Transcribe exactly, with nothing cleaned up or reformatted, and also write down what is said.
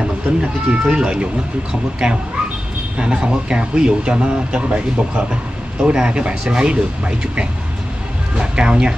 Mình tính ra cái chi phí lợi nhuận nó cũng không có cao, à, nó không có cao. Ví dụ cho nó cho các bạn in một hộp ấy, tối đa các bạn sẽ lấy được bảy mươi ngàn là cao nha.